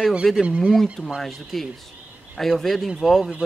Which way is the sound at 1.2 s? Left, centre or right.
Centre.